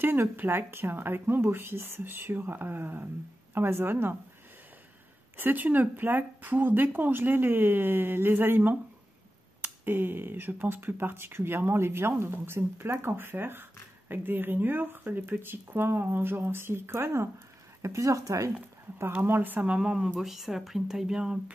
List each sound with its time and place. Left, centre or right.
0.0 s speech: right
5.4 s speech: right
17.8 s speech: right
19.2 s speech: right; by 20.1 s centre
20.2 s speech: centre